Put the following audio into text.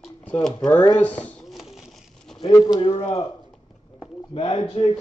What's up, Burris? April, you're up. Magic.